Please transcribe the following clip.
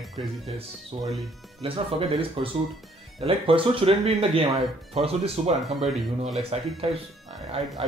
Crazy face so early. Let's not forget there is Pursuit. Like Pursuit shouldn't be in the game. Pursuit is super uncompetitive, you know. Like Psychic types, I